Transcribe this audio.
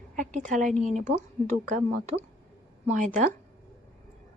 একটি থালায় নিয়ে নেব 2 কাপ মতো ময়দা।